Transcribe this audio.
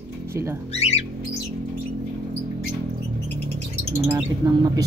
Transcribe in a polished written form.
Sila. Malapit nang mapis.